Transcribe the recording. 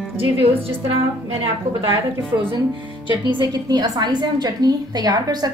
जी viewers, जिस तरह मैंने आपको बताया था कि फ्रोज़न चटनी से कितनी आसानी से हम चटनी तैयार कर सकते।